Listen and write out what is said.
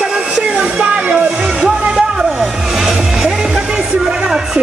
Mancino in palio il Mingone d'Oro, meritatissimo ragazzi.